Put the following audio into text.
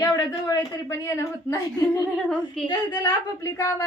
एवढ्या जवळ आहे तरी पण येणं होत नाही. ओके. त्याला आपापली काम.